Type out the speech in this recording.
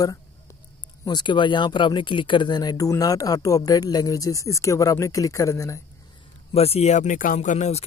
उसके बाद यहाँ पर आपने क्लिक कर देना है, do not auto update languages, इसके ऊपर आपने क्लिक कर देना है। बस ये आपने काम करना है। उसके।